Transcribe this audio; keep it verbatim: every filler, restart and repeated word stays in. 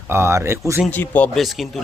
আর একুশ ইঞ্চি pop base কিন্তু।